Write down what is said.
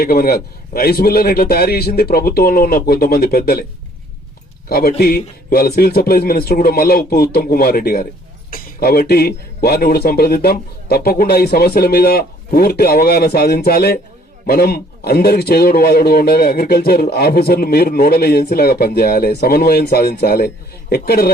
కాదు, రైస్ మిల్లను ఇట్లా తయారు చేసింది ప్రభుత్వంలో ఉన్న కొంతమంది పెద్దలే. కాబట్టి ఇవాళ civil supplies minister కూడా మళ్ళా ఉత్తమ్ కుమార్ రెడ్డి గారి, కాబట్టి వారిని కూడా సంప్రదిద్దాం. తప్పకుండా ఈ సమస్యల మీద పూర్తి అవగాహన సాధించాలి. మనం అందరికి చేదోడు వాదోడుగా ఉండాలి. అగ్రికల్చర్ ఆఫీసర్లు మీరు నోడల్ ఏజెన్సీ లాగా పనిచేయాలి, సమన్వయం సాధించాలి. ఎక్కడ